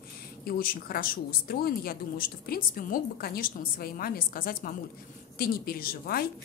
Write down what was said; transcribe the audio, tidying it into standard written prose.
и очень хорошо устроен. Я думаю, что, в принципе, мог бы, конечно, он своей маме сказать: мамуль, ты не переживай,